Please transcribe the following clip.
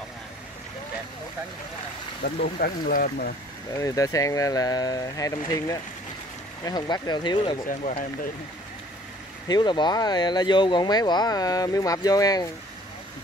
Đánh 4 tấn lên mà. Người ta sang ra là 200 thiên đó. Nó không bắt đâu, thiếu là sang qua 200 thiên. Thiếu là bỏ la vô, còn mấy bỏ miêu mập vô ăn.